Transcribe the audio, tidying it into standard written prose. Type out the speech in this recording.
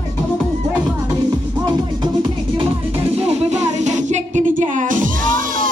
Come on, move your body. Alright, come on, shake your body, gotta move your body, gotta shake in the jazz.